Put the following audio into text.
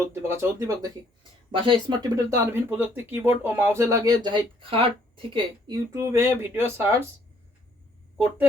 উদ্দীপক। আচ্ছা, উদ্দীপক দেখি। বাসায় স্মার্ট টিভিতে তানভীন প্রযুক্তি কিবোর্ড ও মাউসে লাগিয়ে জাহিদ খাট থেকে ইউটিউবে ভিডিও সার্চ করতে।